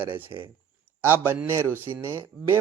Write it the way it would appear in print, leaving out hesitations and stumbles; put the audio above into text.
કરે છે. આ બંને ઋષિને બે.